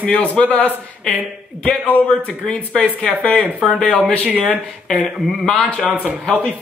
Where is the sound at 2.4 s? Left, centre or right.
Centre.